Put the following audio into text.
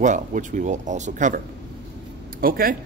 Well, which we will also cover. Okay.